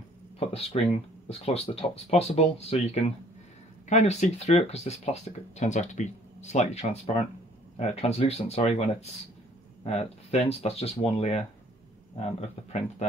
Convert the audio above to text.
Put the screen as close to the top as possible so you can kind of see through it, because this plastic turns out to be slightly transparent, translucent, sorry, when it's thin. So that's just one layer of the print there.